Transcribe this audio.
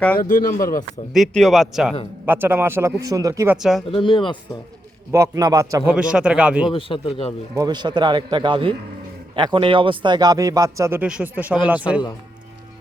এটা 2 নম্বর বাচ্চা। দ্বিতীয় বাচ্চা। হ্যাঁ। বাচ্চাটা মাশাআল্লাহ খুব সুন্দর। কি বাচ্চা? এটা মেয়ে বাচ্চা। বকনা বাচ্চা, ভবিষ্যতের গাভী। ভবিষ্যতের গাভী। ভবিষ্যতের আরেকটা গাভী। এখন এই অবস্থায় গাভী বাচ্চা দুটি সুস্থ সবল আছে? ইনশাআল্লাহ।